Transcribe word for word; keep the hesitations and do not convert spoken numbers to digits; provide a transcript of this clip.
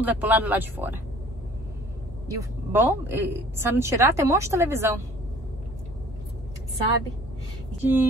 Vai pro lado lá de fora. E o bom, se não tirar, tem um monte de televisão. Sabe? E